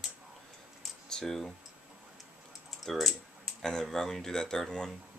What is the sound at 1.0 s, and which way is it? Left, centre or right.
Computer keyboard, centre.